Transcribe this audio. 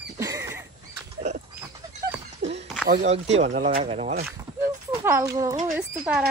अघि त्यही भनेर लगाएको होइन मलाई। कस्तो खालको हो यस्तो पारा।